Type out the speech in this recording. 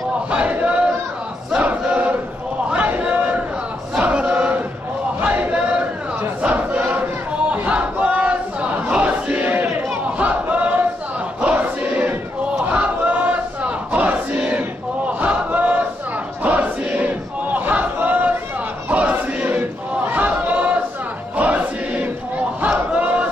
Haydır! Safdır! Haydır! Safdır! Haydır! Safdır! Abbas! Qasim! Abbas! Qasim! Abbas! Qasim! Abbas! Qasim! Abbas!